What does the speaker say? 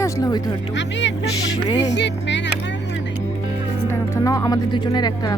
আসলে হইতো একটু। আমি একবার মনে করছি, শিট ম্যান, আমার মনে নাই। নাও, আমাদের দুজনের একটা।